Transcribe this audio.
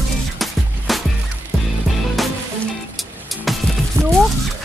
No.